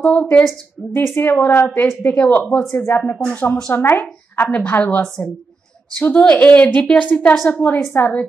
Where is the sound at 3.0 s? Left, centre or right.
Left.